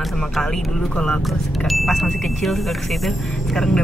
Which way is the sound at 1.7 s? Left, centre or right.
Centre.